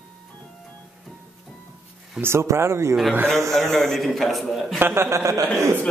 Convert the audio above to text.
I'm so proud of you. I don't know anything past that.